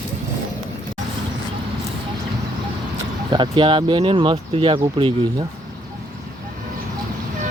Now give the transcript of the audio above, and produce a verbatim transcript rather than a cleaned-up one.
અત્યારે આ બેન મસ્ત જ્યાં ઉપડી ગઈ છે.